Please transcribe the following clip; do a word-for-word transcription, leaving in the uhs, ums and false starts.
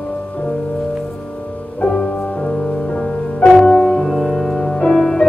(no speech)